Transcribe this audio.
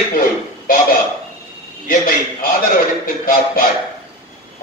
போல் பாபா எம்மை ஆதரவளித்து காப்பாய்.